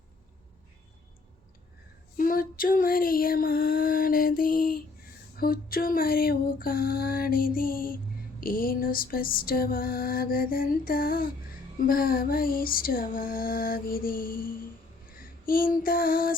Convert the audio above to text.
ಮುಚ್ಚುಮರೆಯ ಮಾಡದೆ, ಹುಚ್ಚು ಮರೆವು ಕಾಡಿದೆ, ಏನು ಸ್ಪಷ್ಟವಾಗದಂಥ ಭಾವ ಇಷ್ಟವಾಗಿದೆ. ಇಂತಹ.